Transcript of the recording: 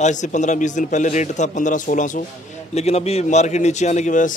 आज से 15-20 दिन पहले रेट था 1500-1600, लेकिन अभी मार्केट नीचे आने की वजह से।